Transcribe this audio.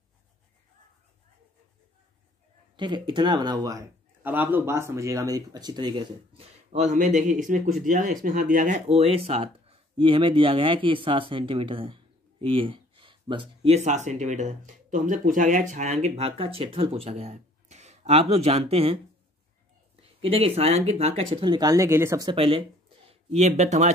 ठीक है, इतना बना हुआ है। अब आप लोग बात समझिएगा मेरी अच्छी तरीके से। और हमें देखिए इसमें कुछ दिया गया, इसमें हाँ दिया गया है OA 7, ये हमें दिया गया है कि ये 7 सेंटीमीटर है, ये बस ये 7 सेंटीमीटर है। तो हमसे पूछा गया है छायांकित भाग का क्षेत्रफल पूछा गया है। आप लोग जानते हैं कि देखिए छायांकित भाग का क्षेत्रफल निकालने के लिए सबसे पहले ये वृत्त हमारा।